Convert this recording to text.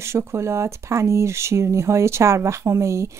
شکلات، پنیر، شیرینی های چرب و خامه‌ای.